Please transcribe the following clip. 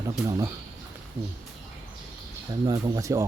เนาะพี่น้องเนาะ จักหน่อยผมก็สิออ